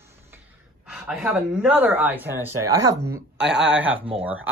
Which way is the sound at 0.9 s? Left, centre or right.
Centre.